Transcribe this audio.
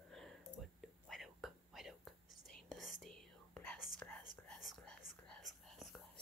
Wood, white oak, white oak, stainless steel, glass, glass, glass, glass, glass, glass, glass.